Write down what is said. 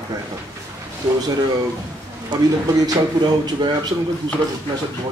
का है। तो सर अभी लगभग एक साल पूरा हो चुका है। अब सर उनका दूसरा घुटना सर बहुत।